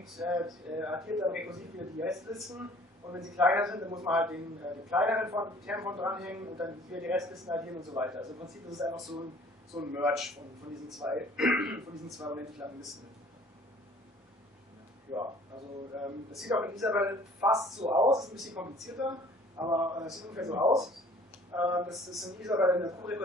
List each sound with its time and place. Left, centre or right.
0.0 s a man's voice: centre
15.9 s a man's voice: centre
18.2 s a man's voice: centre